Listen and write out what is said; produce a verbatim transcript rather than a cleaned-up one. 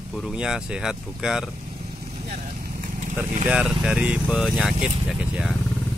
Burungnya sehat bugar, terhindar dari penyakit ya guys ya.